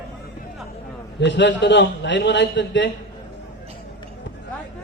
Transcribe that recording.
यशराज कदम लाईनवर आहेत ना तिथे?